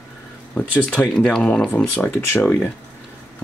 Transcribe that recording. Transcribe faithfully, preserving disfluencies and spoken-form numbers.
Let's just tighten down one of them so I could show you.